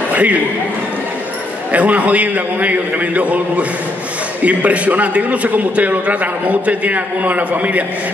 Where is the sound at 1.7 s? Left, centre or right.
Right.